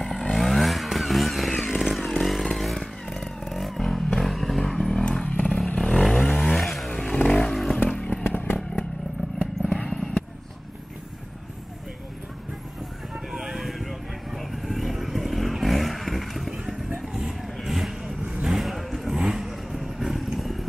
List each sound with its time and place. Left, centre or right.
0.0 s vehicle: centre
5.2 s vehicle: left
5.8 s vehicle: centre
6.5 s vehicle: centre
6.9 s vehicle: centre
7.5 s motorcycle: centre
8.3 s vehicle: left
9.7 s vehicle: centre
13.3 s vehicle: centre